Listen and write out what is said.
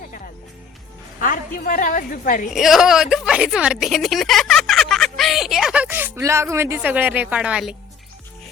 आरती मरावच दुपारी. हो, दुपारीच मरते. ब्लॉग मध्ये सगळं रेकॉर्ड वाले.